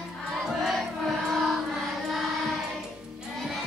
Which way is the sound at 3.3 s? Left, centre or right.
Centre.